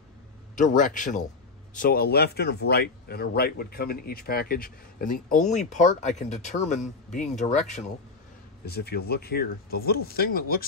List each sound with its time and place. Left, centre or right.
0.6 s speech: left